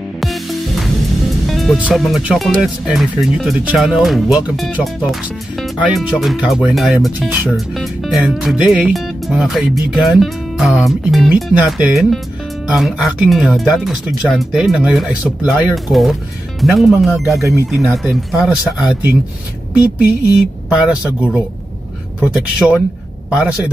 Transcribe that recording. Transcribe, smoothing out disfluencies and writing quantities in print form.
What's up, mga chocolates? And if you're new to the channel, welcome to Choc Talks. I am Choc and Cowboy and I am a teacher. And today, mga kaibigan, imi-meet natin ang aking dating estudyante na ngayon ay supplier ko ng mga gagamitin natin para sa ating PPE para sa guro. Proteksyon para sa